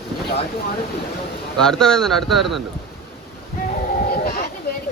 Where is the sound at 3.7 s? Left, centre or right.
Left.